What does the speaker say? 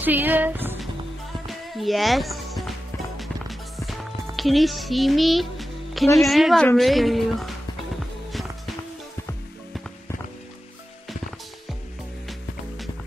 See this? Yes. Can you see me? Can you see my rig? You.